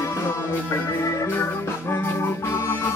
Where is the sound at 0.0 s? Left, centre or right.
Left.